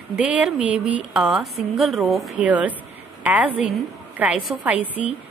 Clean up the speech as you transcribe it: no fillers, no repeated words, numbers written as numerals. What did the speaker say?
There may be a single row of hairs as in Chrysophyceae